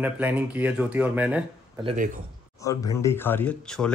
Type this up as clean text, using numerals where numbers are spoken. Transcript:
हमने प्लानिंग की है ज्योति और मैंने, पहले देखो। और भिंडी खा रही है छोले।